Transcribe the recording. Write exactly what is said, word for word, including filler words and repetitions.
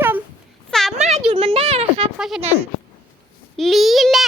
ชมสามารถหยุดมันได้นะคะ เพราะฉะนั้น ลีแล